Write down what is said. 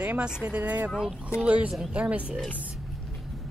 Today must be the day of old coolers and thermoses.